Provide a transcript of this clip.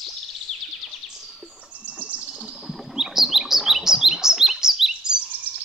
(no speech)